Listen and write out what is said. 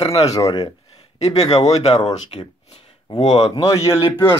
тренажере и беговой дорожке. Вот, но еле.